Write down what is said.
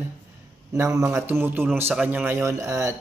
Ng mga tumutulong sa kanya ngayon at